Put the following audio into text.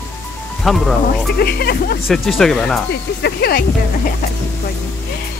タンブラーを設置しとけばな。設置しとけばいいんじゃない、端っこに。